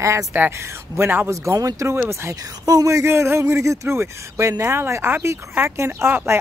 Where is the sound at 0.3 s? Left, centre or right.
Right.